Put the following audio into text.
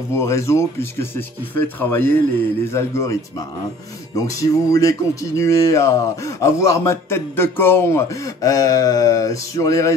Vos réseaux, puisque c'est ce qui fait travailler les algorithmes. Hein. Donc si vous voulez continuer à voir ma tête de con sur les réseaux,